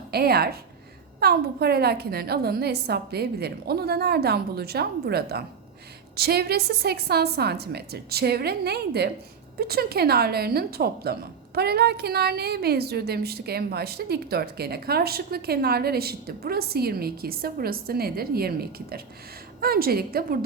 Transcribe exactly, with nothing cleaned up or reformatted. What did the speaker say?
Eğer ben bu paralel kenarın alanını hesaplayabilirim. Onu da nereden bulacağım? Buradan. Çevresi seksen santimetre. Çevre neydi? Bütün kenarlarının toplamı. Paralel kenar neye benziyor demiştik en başta? Dikdörtgene. Karşılıklı kenarlar eşitti. Burası yirmi iki ise burası da nedir? yirmi ikidir. Öncelikle burada